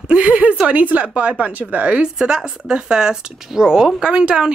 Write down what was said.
So I need to like buy a bunch of those. So that's the first drawer. Going down